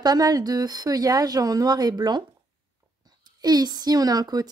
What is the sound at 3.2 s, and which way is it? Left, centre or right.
A woman's voice, right.